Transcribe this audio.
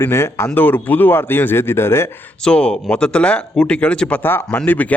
அப்படின்னு அந்த ஒரு புது வார்த்தையும் சேர்த்திட்டாரு. ஸோ மொத்தத்தில் கூட்டி கழிச்சு பார்த்தா மன்னிப்பு.